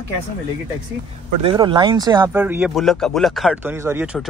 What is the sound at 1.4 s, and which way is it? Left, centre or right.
Speech, centre.